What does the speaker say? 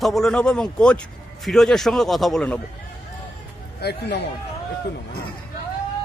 কথা বলে নেবো এবং কোচ ফিরোজের সঙ্গে কথা বলে নেবো। একটু নামাও, একটু নামাও।